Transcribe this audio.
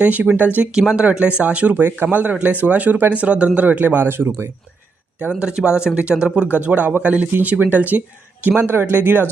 80 क्विंटलची, किमान दर भेटले 600 रुपये, कमाल दर भेटले 1600 रुपये आणि सर्वात दर भेटले 1200 रुपये. त्यानंतरची बाजार समिती चंद्रपूर गजवड, आवक आलेली 300 क्विंटलची, किमान दर भेटले 1500.